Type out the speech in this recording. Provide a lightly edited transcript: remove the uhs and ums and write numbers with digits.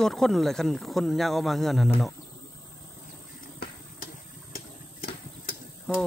ຮອດຄົນແຫຼະ ຄັນຄົນຍ່າງອອກມາເຮືອນຫັ້ນນະເນາະ. ໂອ້